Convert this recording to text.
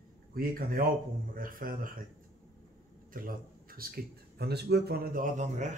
Hoe jy kan help om regverdigheid te laat geskied. Want dis ook wanneer daar dan reg